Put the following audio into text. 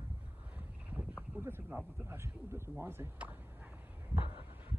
उधर से बना पुत्र, उधर से, वहाँ से।